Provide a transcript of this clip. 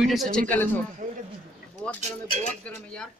से चेक कर लेता हूँ। बहुत गर्म है, बहुत गर्म है यार।